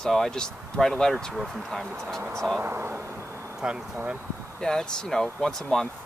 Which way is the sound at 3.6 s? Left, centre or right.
Centre.